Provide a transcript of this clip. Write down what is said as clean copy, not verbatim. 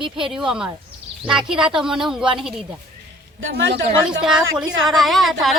ફેર્યું અમારે. આખી રાત અમને ઊંઘવા નહીં દીધા. પોલીસ વાળા આયા તારે.